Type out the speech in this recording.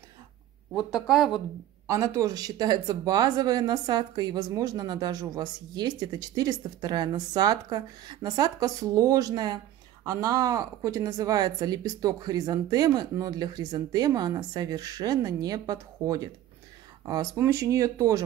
Вот такая вот, она тоже считается базовая насадка, и, возможно, она даже у вас есть. Это 402 насадка. Насадка сложная. Она хоть и называется лепесток хризантемы, но для хризантемы она совершенно не подходит. С помощью нее тоже